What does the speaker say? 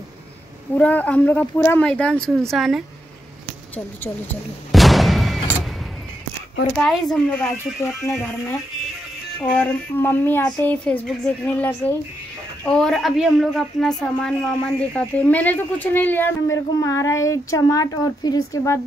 पूरा हम लोग का पूरा मैदान सुनसान है। चलो चलो चलो। और गाइस हम लोग आ चुके हैं अपने घर में और मम्मी आते ही फेसबुक देखने लग गई। और अभी हम लोग अपना सामान वामान दिखाते हैं। मैंने तो कुछ नहीं लिया, मेरे को मारा एक चमाट और फिर उसके बाद।